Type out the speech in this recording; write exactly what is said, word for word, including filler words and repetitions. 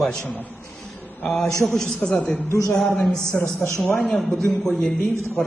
Бачимо. А що хочу сказати, дуже гарне місце розташування. В будинку є ліфт,